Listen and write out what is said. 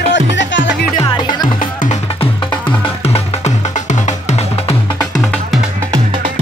रोज नहीं तो काला वीडियो आ रही है ना।